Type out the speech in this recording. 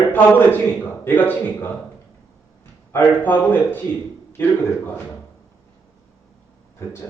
알파분의 t니까 얘가 t니까 알파분의 t 이렇게 될 거 아니야. 됐지?